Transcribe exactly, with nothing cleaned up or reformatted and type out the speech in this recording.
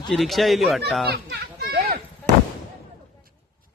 ती रिक्षा येली वाटता.